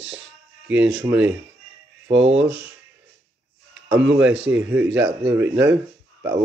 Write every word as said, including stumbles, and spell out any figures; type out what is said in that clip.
Getting so many followers. I'm not going to say who exactly right now, but I